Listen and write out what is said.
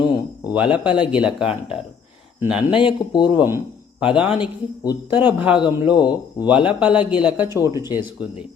వలపల గిలక అంటారు. నన్నయ్యకు పూర్వం పదానికి ఉత్తర భాగంలో వలపల గిలక చోటు చేసుకుంది.